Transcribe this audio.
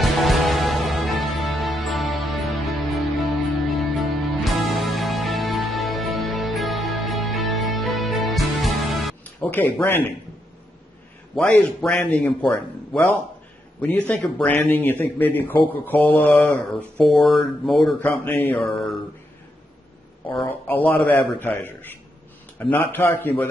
Okay, branding. Why is branding important? Well, when you think of branding, you think maybe Coca-Cola or Ford Motor Company or a lot of advertisers. I'm not talking about